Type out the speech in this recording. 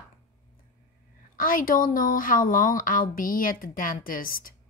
I don't know how long I'll be at the dentist.